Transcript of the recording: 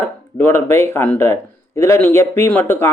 Divided by 100. இதில் நீங்கள் B மட்டும்.